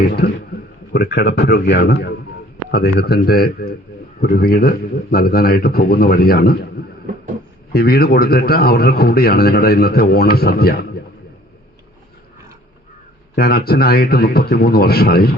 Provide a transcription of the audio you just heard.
ഒരു കിടപ്പ് രോഗിയാണ്. അദ്ദേഹത്തിന്റെ ഒരു വീട് നൽകാനായിട്ട് പോകുന്ന വഴിയാണ്. ഈ വീട് കൊടുത്തിട്ട് അവരുടെ കൂടെയാണ് ഞങ്ങളുടെ ഇന്നത്തെ ഓണസദ്യ. ഞാൻ അച്ഛനായിട്ട് 33 വർഷമായി.